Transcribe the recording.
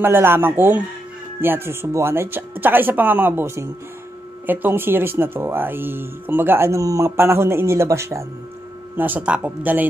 Malalaman kung hindi natin susubukan. At saka isa pa nga mga bossing, itong series na to ay, kumbaga anong mga panahon na inilabas yan, nasa top of the line.